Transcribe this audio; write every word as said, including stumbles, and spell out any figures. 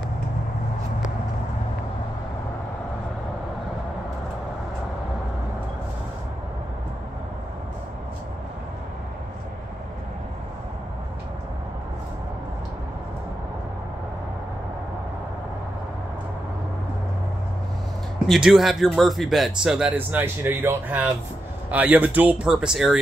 You do have your Murphy bed, so that is nice. You know, you don't have, uh, you have a dual purpose area.